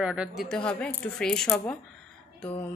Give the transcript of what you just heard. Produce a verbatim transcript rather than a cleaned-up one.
Order দিতে হবে, একটু ফ্রেশ হব। তো।